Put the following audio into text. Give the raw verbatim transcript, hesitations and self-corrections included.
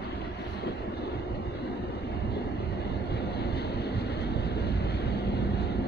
(no speech)